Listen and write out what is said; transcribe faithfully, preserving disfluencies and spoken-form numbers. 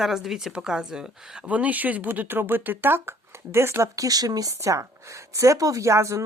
Зараз, дивіться, показую. Вони щось будуть робити так, де слабкіші місця. Це пов'язано.